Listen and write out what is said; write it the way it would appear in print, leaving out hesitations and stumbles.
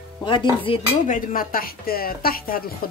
وغادي نزيد له بعد ما طاحت هاد الخضرة.